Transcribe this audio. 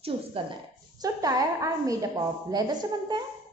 Choose करना है। So tyre are made up of leather से बनता है।